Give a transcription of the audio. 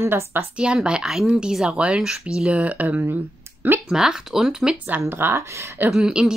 Dass Bastian bei einem dieser Rollenspiele mitmacht und mit Sandra in